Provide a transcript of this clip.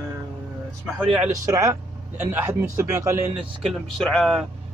اسمحوا لي على السرعة، لأن أحد المتتبعين قال لي أن نتكلم بسرعة.